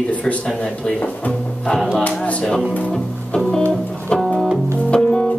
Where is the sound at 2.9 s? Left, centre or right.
Centre.